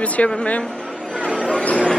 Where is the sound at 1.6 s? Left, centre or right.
Left.